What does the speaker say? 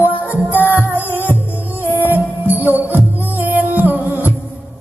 วใจ หยุดนิ่ง